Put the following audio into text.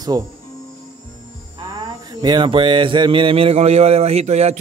Ah, sí. Mire, no puede ser, mire, mire cómo lo lleva de bajito ya.